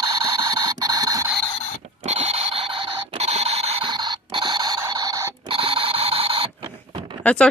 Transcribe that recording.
That's